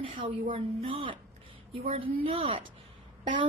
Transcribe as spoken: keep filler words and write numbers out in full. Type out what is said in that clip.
How you are not, you are not bound.